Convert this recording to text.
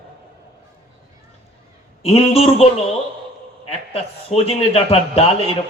ইন্দুরগুলো একটা সজনে ডাঁটার ডাল এরকম।